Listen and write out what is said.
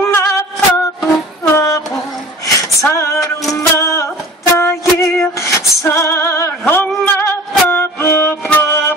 Saroma.